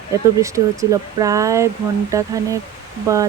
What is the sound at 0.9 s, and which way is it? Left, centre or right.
Speech, centre.